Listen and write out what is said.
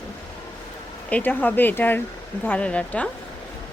এটা হবে এটার ঘাড়াটা।